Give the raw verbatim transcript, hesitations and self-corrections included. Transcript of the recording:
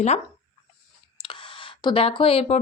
তো দেখো, এরপর।